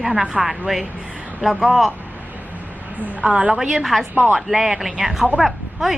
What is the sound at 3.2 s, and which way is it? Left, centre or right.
Speech, right.